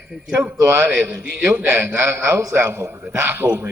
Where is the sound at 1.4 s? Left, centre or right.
Right.